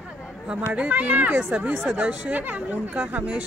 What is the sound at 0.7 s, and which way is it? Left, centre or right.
Speech, right.